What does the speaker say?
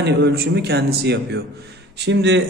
Yani ölçümü kendisi yapıyor. Şimdi.